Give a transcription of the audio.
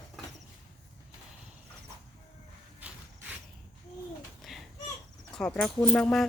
ขอบพระคุณมากๆ